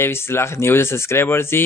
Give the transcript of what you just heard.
23,90,000 subscriber છે.